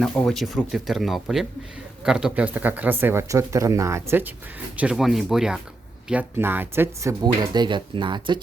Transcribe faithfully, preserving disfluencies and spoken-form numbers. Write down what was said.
На овочі, фрукти в Тернополі. Картопля ось така красива чотирнадцять, червоний буряк п'ятнадцять, цибуля дев'ятнадцять.